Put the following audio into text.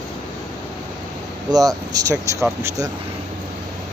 Bu da çiçek çıkartmıştı.